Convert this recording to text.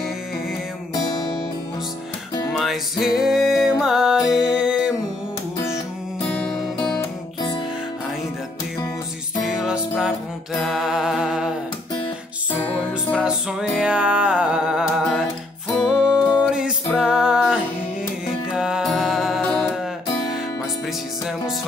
Mas remaremos juntos. Ainda temos estrelas pra contar, sonhos pra sonhar, flores pra regar. Mas precisamos.